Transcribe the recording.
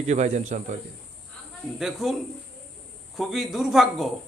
ভাইজান সম্পর্কে? দেখুন, খুবই দুর্ভাগ্য।